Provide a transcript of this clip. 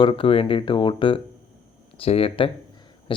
വേണ്ടിയിട്ട് വോട്ട് ചെയ്യട്ടെ.